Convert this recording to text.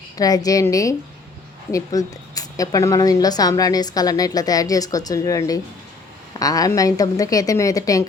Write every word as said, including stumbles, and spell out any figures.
Try చేయండి. నిప్పులు ఎప్పుడైనా మనం ఇంట్లో సాంబ్రాణి వేసుకోవాలన్నా ఇట్లా తయారు చేసుకోవచ్చు చూడండి. ఇంత ముందుకైతే మేమైతే టెంకాయ.